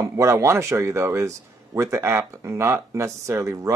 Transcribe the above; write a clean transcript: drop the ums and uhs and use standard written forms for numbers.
What I want to show you though is with the app not necessarily